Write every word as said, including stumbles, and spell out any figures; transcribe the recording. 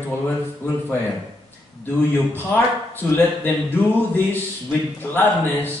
Welfare. Do your part to let them do this with gladness.